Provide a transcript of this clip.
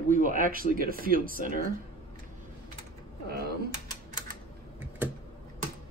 We will actually get a field center.